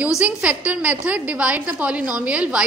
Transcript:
Using factor method, divide the polynomial y.